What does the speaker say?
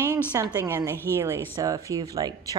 Change something in the Healy, so if you've like